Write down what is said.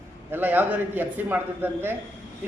ಎಲ್ಲ ಯಾವುದೇ ರೀತಿ FC ಮಾಡ್ತಿದ್ದಂತೆ.